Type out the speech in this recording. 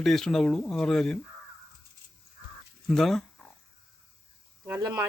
Taste ഉണ്ടാവുള്ളൂ. അതൊരു കാര്യം. എന്താണ്? നല്ല.